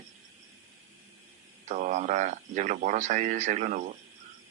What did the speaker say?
তো আমরা যেগুলো বড় সাইজ সেগুলো নেবো।